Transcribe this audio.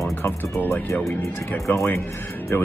Uncomfortable, like, yo, we need to get going. There was